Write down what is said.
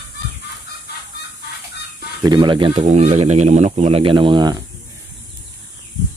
Pwede malagyan to kung lagyan ng manok, malagyan ng mga.